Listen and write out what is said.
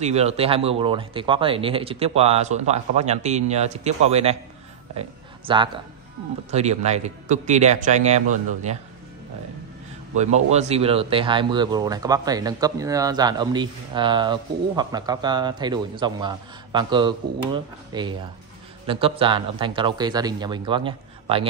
JBL T20 Pro này thì các bác có thể liên hệ trực tiếp qua số điện thoại, các bác nhắn tin trực tiếp qua bên này. Đấy, giá thời điểm này thì cực kỳ đẹp cho anh em luôn rồi nhé. Đấy. Với mẫu JBL T20 Pro này các bác có thể nâng cấp những dàn âm ly cũ hoặc là các thay đổi những dòng vang cơ cũ để nâng cấp dàn âm thanh karaoke gia đình nhà mình các bác nhé. Và anh